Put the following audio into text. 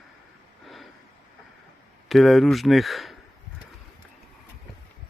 Tyle różnych.